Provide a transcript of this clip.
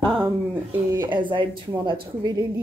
Et elles aident tout le monde à trouver les